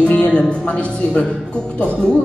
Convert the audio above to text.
Mir nimmt man nichts übel, guck doch nur.